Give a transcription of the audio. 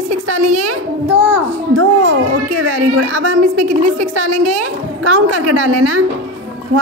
Sticks डाली हैं? दो। दो, okay, very good. अब हम इसमें कितनी स्टिक्स डालेंगे? काउंट करके डालें ना।